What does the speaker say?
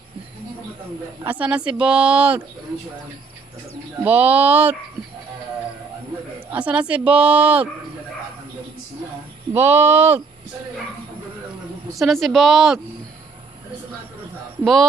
Asa na si Bolt? Bolt! Asa na si Bolt? Bolt! Asa na si Bolt? Bolt!